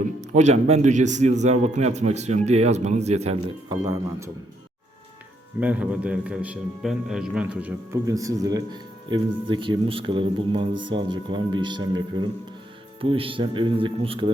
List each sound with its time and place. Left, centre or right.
0.0 s a man's voice: right
5.5 s a man's voice: centre; by 14.3 s right